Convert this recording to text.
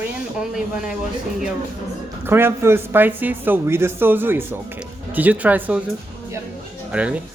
Korean only when I was in Europe. Korean food spicy, so with soju is okay. Did you try soju? Yep. Really?